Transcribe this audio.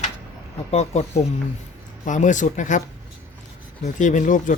แล้วก็กดปุ่มขวามือสุดนะครับ หรือที่เป็นรูปหยด